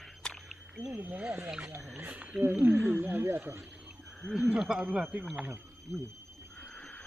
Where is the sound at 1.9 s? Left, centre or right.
Right.